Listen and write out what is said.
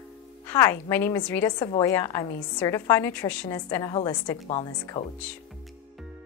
Hi, my name is Rita Savoia. I'm a certified nutritionist and a holistic wellness coach.